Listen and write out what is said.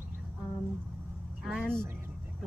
I'm